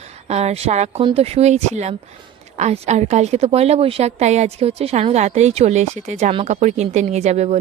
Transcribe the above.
আর সারাক্ষণ তো শুয়েই ছিলাম। আর কালকে তো পয়লা বৈশাখ, তাই আজকে হচ্ছে শানু তাড়াতাড়ি চলে এসেছে জামা কাপড় কিনতে নিয়ে যাবে বলে।